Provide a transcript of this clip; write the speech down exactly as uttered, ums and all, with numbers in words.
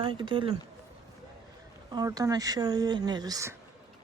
Gidelim. Oradan aşağıya ineriz.